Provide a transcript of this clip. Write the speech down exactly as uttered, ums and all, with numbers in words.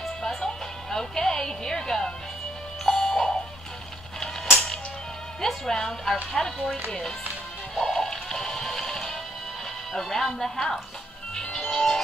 Puzzle? Okay, here goes. This round, our category is Around the House.